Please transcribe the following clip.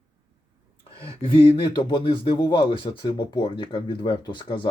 війни, то б вони здивувалися цим опорникам, відверто сказати.